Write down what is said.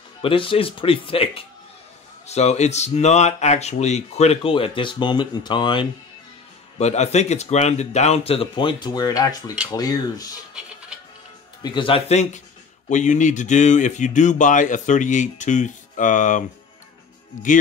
But it's pretty thick. So it's not actually critical at this moment in time. But I think it's grounded down to the point to where it actually clears. Because I think what you need to do, if you do buy a 38 tooth gear